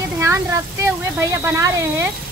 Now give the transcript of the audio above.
ध्यान रखते हुए भैया बना रहे हैं।